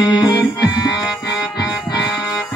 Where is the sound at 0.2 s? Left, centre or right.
Left.